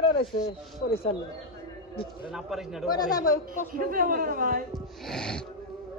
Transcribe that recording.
রয়েছে পরিচালনা। না পারিস না। করে যাবো কষ্ট। ভাই।